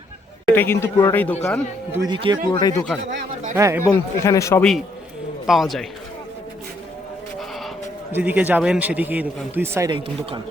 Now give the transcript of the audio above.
এটা কিন্তু পুরোটাই দোকান, দুই দিকে পুরোটাই দোকান। হ্যাঁ, এবং এখানে সবই পাওয়া যায়, যেদিকে যাবেন সেদিকেই দোকান, দুই সাইড একদম দোকান।